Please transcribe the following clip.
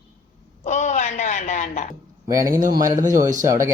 ഓ, വേണ്ട വേണ്ട വേണ്ട. വേണമെങ്കിൽ നീ ഉമ്മാൻ്റെ അടുത്ത് ചോദിച്ചോ അവിടെ.